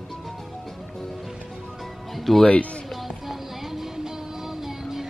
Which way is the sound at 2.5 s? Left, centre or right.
Left.